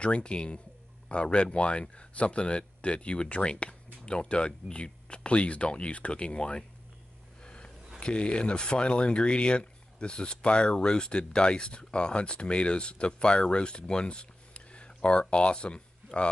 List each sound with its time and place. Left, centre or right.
0.0 s speech: left
7.4 s a sound: left
8.0 s speech: left